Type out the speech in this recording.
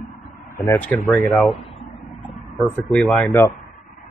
And that's going to bring it out perfectly lined up.